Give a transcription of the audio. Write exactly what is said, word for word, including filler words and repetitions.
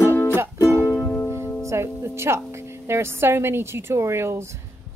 up, chuck, up. So the chuck, there are so many tutorials.